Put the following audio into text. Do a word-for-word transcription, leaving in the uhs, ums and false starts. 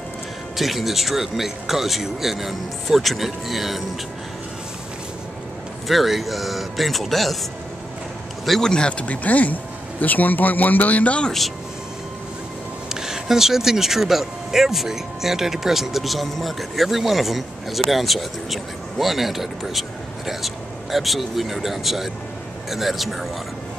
Taking this drug may cause you an unfortunate and very uh, painful death, they wouldn't have to be paying this one point one billion dollars. And the same thing is true about every antidepressant that is on the market. Every one of them has a downside. There is only one antidepressant that has absolutely no downside, and that is marijuana.